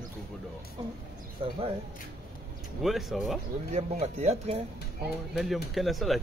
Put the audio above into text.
Kovo d'Or. Oh, ça va, hein? Ouais, ça va. Olia mbongo théâtre, hein? Oh, nalia moke, nasala.